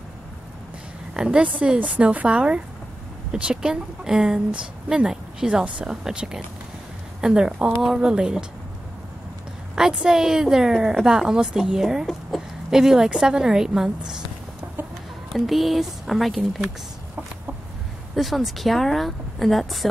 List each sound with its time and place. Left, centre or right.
1.1 s a woman's voice: centre
1.8 s a woman's voice: right; by 8.1 s centre
8.1 s a woman's voice: centre
9.8 s a woman's voice: centre
15.3 s speech: centre
18.1 s speech: centre